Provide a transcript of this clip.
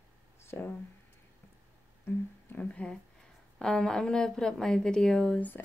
So, okay. I'm gonna put up my videos.